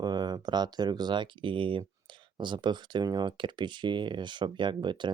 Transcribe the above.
брати рюкзак і запихати в нього кирпичі, щоб якби.